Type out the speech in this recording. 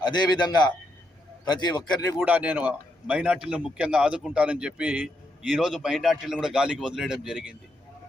అదేవిధంగా ప్రతి ఒక్కరిని కూడా నేను మైనార్టీలను ముఖ్యంగా ఆదుకుంటానని చెప్పి ఈరోజు మైనార్టీలను కూడా గాలికి వదిలేయడం జరిగింది.